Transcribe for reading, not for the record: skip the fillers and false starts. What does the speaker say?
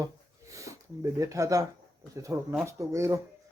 બે બેઠા હતા, પછી થોડોક નાસ્તો કર્યો.